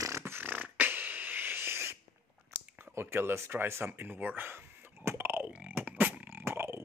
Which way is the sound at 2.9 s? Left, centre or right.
Right.